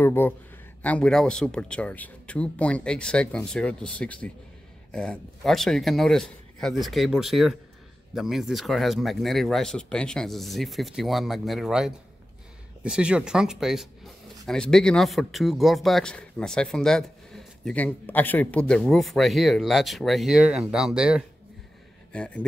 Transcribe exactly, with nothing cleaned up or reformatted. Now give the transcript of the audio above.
Turbo and without a supercharge, two point eight seconds, zero to sixty. Uh, also, you can notice it has these cables here. That means this car has magnetic ride suspension. It's a Z fifty-one magnetic ride. This is your trunk space, and it's big enough for two golf bags. And aside from that, you can actually put the roof right here, latch right here and down there. And